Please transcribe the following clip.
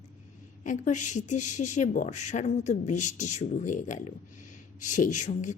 একবার শীতের শেষে বর্ষার মতো বৃষ্টি শুরু হয়ে গেল, সেই সঙ্গে।